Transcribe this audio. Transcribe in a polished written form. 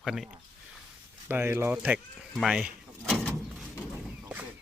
คันนี้ ได้ล้อแท็กใหม่